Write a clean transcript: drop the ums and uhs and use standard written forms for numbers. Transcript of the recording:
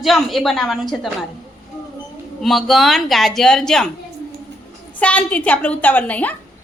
જમ એ બનાવવાનું છે તમારે. મગન ગાજર જમ. શાંતિથી, આપણે ઉતાવળ નહીં. હા.